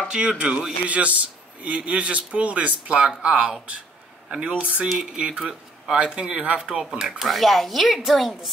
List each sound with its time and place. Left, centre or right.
0.4 s a man's voice: right
6.7 s speech: centre
7.1 s speech: centre